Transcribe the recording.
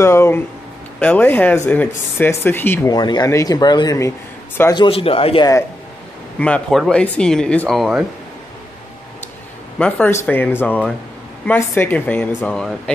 So LA has an excessive heat warning. I know you can barely hear me. So I just want you to know I got my portable AC unit is on. My first fan is on. My second fan is on.